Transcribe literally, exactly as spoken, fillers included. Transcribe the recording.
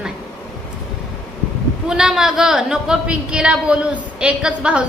नाही. पूनम, अगं नको पिंकीला बोलूस, एकच भाव.